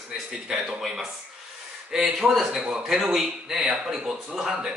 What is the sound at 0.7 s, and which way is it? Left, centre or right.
Mantra, centre.